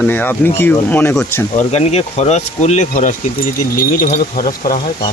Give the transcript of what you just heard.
মানে আপনি কি মনে করছেন? অর্গানিকে খরচ করলে খরচ, কিন্তু যদি লিমিটভাবে খরচ করা হয় তাহলে।